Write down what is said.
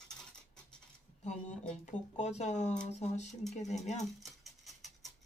너무 온폭 꺼져서 심게 되면.